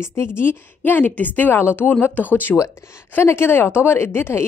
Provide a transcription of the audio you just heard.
الستيك دي يعني بتستوي على طول، ما بتاخدش وقت. فأنا كده يعتبر اديتها.